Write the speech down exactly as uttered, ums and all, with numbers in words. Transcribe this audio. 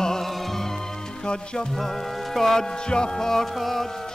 Ch'aggia fa, ch'aggia fa, ch'aggia.